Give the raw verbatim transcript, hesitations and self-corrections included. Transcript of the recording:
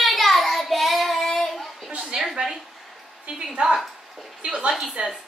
Push his ears, buddy. See if he can talk. See what Lucky says.